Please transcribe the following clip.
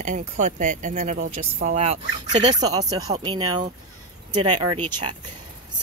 and clip it, and then it'll just fall out. So this will also help me know, did I already check?